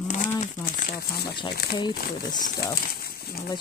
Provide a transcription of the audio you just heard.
Remind myself how much I paid for this stuff. I'll let